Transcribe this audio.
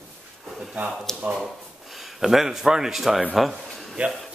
The top of the boat. And then it's varnish time, huh? Yep.